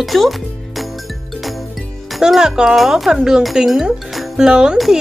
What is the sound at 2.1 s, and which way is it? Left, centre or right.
Speech, centre.